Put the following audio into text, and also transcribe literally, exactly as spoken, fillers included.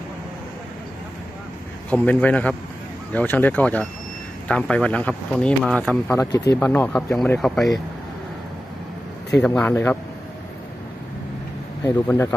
คอมเมนต์ไว้นะครับเดี๋ยวช่างเล็กก็จะ ตามไปวันหลังครับตรงนี้มาทำภารกิจที่บ้านนอกครับยังไม่ได้เข้าไป ที่ทำงานเลยครับ ให้ดูบรรยากาศ